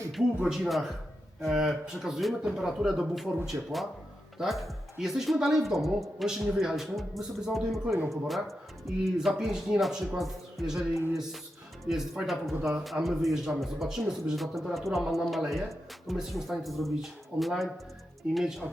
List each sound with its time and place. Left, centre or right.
0.4 s a man's voice: centre